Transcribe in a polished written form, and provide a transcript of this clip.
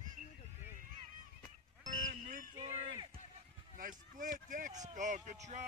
Move forward. Nice split, Dex. Oh, good try.